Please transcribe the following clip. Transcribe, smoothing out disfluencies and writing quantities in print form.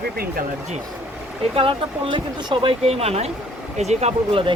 Pink colour, জি। এই কালারটা পরলে কিন্তু সবাইকেই মানায়। এই যে কাপড়গুলো।